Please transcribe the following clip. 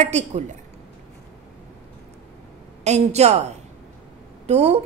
Particular. Enjoy, to.